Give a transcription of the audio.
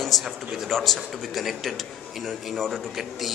Have to be, the dots have to be connected in order to get the